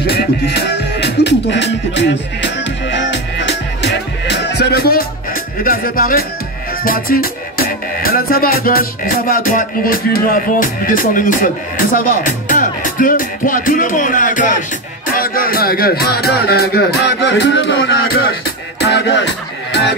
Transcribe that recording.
Koté. Pourquoi tout le temps mon koté ? Sé bon ? Lé gars, sé paré ? Sé parti. Alor, sa va a gosh, sa va a droit, nou rekil, nou avans, nou désann é nou sot. Nou sava. Un, deux, trois, tout le monde à gauche. À gauche, à gauche, à gauche, à gauche, à gauche. Et tout le monde à gauche, à gauche, à